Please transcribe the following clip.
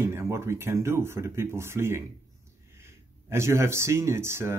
And what we can do for the people fleeing. As you have seen, it's